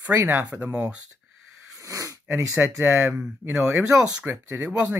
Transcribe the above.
3.5 at the most. And he said, you know, it was all scripted. It wasn't